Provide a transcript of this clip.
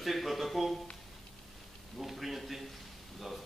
Цей протокол був прийнятий за основу.